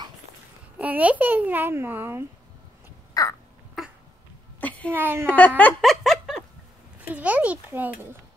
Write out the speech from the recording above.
And this is my mom. My mom. She's really pretty.